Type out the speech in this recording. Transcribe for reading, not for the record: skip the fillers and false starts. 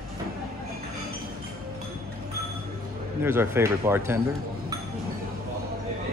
And there's our favorite bartender.